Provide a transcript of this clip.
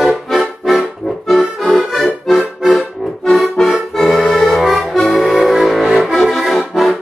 (no speech)